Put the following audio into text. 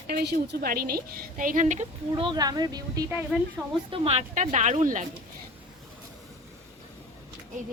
একটা বেশি উঁচু বাড়ি নেই, তাই এখান থেকে পুরো গ্রামের বিউটিটা, ইভেন সমস্ত মাঠটা দারুণ লাগে। এই যে।